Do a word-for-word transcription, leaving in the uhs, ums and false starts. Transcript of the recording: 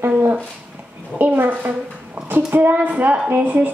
あの今あのキッズダンスを練習し